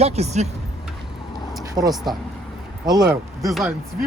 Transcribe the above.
Якість їх проста. Але дизайн цвів.